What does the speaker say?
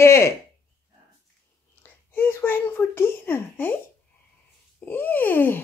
Yeah. Who's waiting for dinner, eh? Yeah.